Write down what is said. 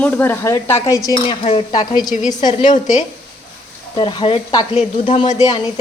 मूठभर हळद टाकायची. मी हळद टाकायची विसरले होते, तर हळद टाकले दुधामध्ये आणि.